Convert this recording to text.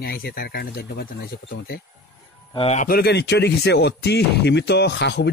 আহিছে, তাৰ কাৰণে ধন্যবাদ জনাইছোঁ প্ৰথমতে। আপোনালোকে নিশ্চয় দেখিছে, অতি সীমিত সা সুবিধা।